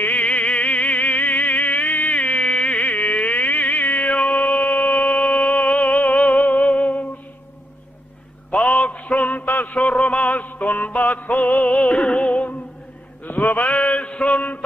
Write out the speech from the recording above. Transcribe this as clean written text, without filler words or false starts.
Παύσον τας ορμάς των παθών, σβέσον.